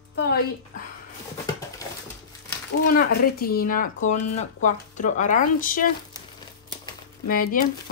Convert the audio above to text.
Poi una retina con 4 arance medie.